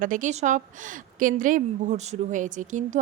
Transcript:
থেকেই সব কেন্দ্রেই ভোট শুরু হয়েছে। কিন্তু।